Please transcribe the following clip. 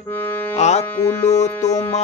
আকুল তোমা।